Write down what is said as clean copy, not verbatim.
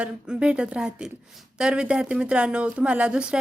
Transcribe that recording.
भेटत राहतील. तर विद्यार्थी मित्रांनो, तुम्हाला दुसऱ्या